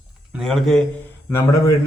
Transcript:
നിങ്ങൾക്ക് നമ്മുടെ വീടിന്.